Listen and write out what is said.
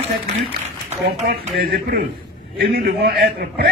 Cette lutte comporte des épreuves et nous devons être prêts.